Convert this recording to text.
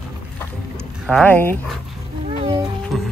Hi.